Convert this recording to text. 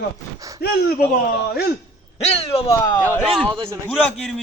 Hill বাবা hill. Hill বাবা hill. বুড়া কিরমি।